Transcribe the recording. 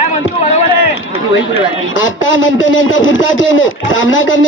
आता मंथन यांचा पुढचा चेंडू सामना करणे.